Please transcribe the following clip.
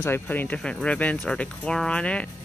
By putting different ribbons or decor on it.